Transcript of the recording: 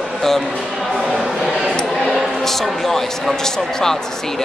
So many artists, and I'm just so proud to see.